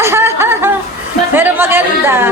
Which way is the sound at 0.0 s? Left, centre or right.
Centre.